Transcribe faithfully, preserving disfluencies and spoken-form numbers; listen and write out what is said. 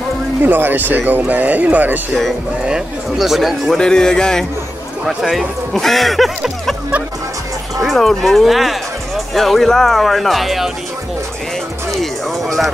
You know how this shit go, man. You know how this shit go, man. What that, what that is, gang? My table. You know the move. Yeah, we live right now. Yeah, you did. A whole lot.